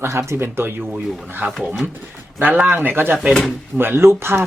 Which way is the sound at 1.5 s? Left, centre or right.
Centre.